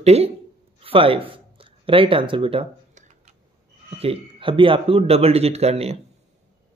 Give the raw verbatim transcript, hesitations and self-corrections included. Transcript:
Five right answer बेटा। Okay, अभी आपको डबल डिजिट करनी है।